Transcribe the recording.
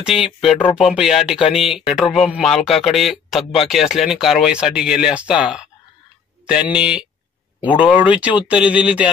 ती petrol pump या ठिकाणी पेट्रोल पंप मालकाकडे थकबाकी असल्याने कारवाईसाठी गेले असता त्यांनी उडवाउडवीची उत्तरे दिली.